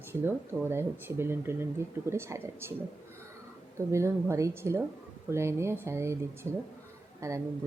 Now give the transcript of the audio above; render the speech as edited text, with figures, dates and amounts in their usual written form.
ছিল, তো ওরাই হচ্ছে বেলুন টেলুন দিয়ে একটু করে সাজাচ্ছিল। তো বেলুন ঘরেই ছিল, খোলাই নিয়ে সাজিয়ে দিচ্ছিলো। আর আমি।